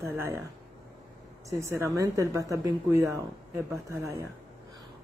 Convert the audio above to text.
Estar allá. Sinceramente, él va a estar bien cuidado. Él va a estar allá.